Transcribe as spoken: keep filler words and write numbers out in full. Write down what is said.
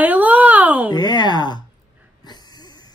Alone. Yeah.